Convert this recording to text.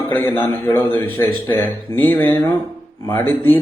ಮಕ್ಕಳಿಗೆ ನಾನು ಹೇಳೋದು ವಿಷಯ ಇಷ್ಟೇ, ನೀವೇನು ಮಾಡಿದ್ದೀರಿ.